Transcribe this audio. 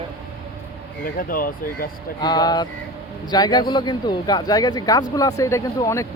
লেখা দেওয়া আছে এই গাছটা কি আর জায়গাগুলো কিন্তু জায়গায় যে গাছগুলো আছে এটা কিন্তু অনেক।